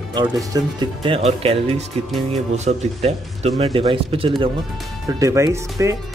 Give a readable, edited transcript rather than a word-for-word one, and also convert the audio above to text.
और डिस्टेंस दिखते हैं और कैलोरीज कितनी हुई है वो सब दिखता है। तो मैं डिवाइस पे चले जाऊँगा। तो डिवाइस पे।